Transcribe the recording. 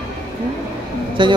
Saan